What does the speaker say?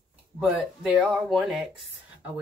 But they are 1X.